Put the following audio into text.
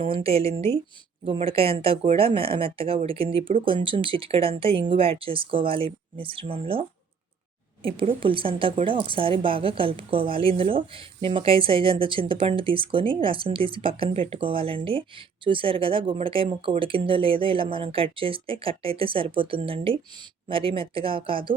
నూనె తేలింది, గుమ్మడికాయ అంతా కూడా మెత్తగా ఉడికింది. ఇప్పుడు కొంచెం చిటికెడంతా ఇంగువ యాడ్ చేసుకోవాలి మిశ్రమంలో. ఇప్పుడు పులుసు అంతా కూడా ఒకసారి బాగా కలుపుకోవాలి. ఇందులో నిమ్మకాయ సైజ్ అంత చింతపండు తీసుకొని రసం తీసి పక్కన పెట్టుకోవాలండి. చూసారు కదా, గుమ్మడికాయ ముక్క ఉడికిందో లేదో ఇలా మనం కట్ చేస్తే కట్ అయితే సరిపోతుందండి, మరీ మెత్తగా కాదు.